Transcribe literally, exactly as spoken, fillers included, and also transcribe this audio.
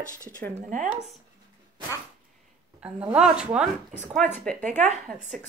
To trim the nails. And the large one is quite a bit bigger at six.